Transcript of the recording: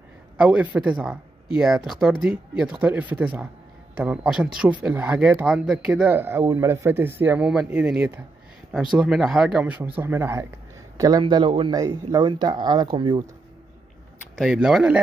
أو F9، يا تختار دي يا تختار F9، تمام، عشان تشوف الحاجات عندك كده أو الملفات ال C عموما إيه دنيتها، ممسوح منها حاجة ومش ممسوح منها حاجة. الكلام ده لو قلنا إيه، لو انت على كمبيوتر. طيب لو أنا.